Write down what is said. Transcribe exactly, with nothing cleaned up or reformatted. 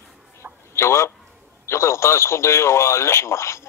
Jawaab jawaabtaas haddaan isku dayo waa lix mar.